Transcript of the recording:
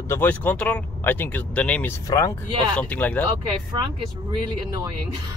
The voice control, I think the name is Frank or something like that. Okay, Frank is really annoying.